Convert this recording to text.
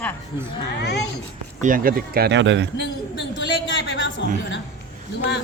อีหยังกติกาแนวใดนี่ หนึ่งตัวเลขง่ายไปไหม เอาสองดีกว่านะ หรือว่า